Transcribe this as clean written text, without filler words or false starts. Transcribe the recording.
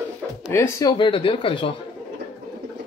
Esse é o verdadeiro carijó.